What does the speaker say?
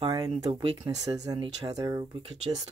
Find the weaknesses in each other. We could just